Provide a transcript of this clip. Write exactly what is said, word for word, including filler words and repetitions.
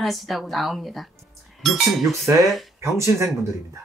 하시다고 나옵니다. 육십육 세 병신생 분들입니다.